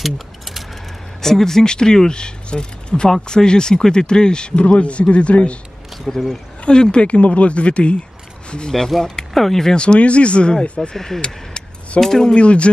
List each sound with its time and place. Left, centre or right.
0.0 s a sound: centre
1.2 s speech: centre; by 5.6 s left
6.0 s speech: centre
6.6 s speech: left
9.3 s speech: centre
9.8 s speech: left
11.1 s a sound: left
12.0 s speech: centre
12.4 s speech: left